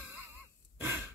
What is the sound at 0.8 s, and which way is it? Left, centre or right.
Gasp, centre.